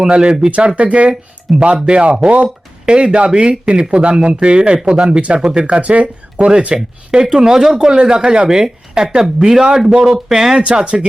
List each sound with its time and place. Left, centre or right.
0.0 s speech: right
0.8 s speech: right; by 5.6 s centre
5.6 s speech: right
8.4 s speech: centre
10.0 s speech: centre